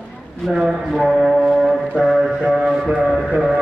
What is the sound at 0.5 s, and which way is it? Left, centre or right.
Music, centre.